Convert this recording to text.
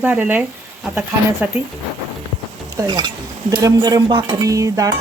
झालेलं आहे, आता खाण्यासाठी तयार. गरम गरम भाकरी, डाळ.